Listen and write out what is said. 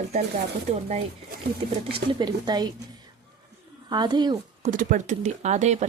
ఫలితాలు రాబోతూ ఉన్నాయి. కీర్తి ప్రతిష్టలు పెరుగుతాయి. ఆదాయం కుదుటపడుతుంది. ఆదాయ.